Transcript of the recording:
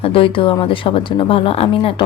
দই তো আমাদের সবার জন্য ভালো। আমি না টক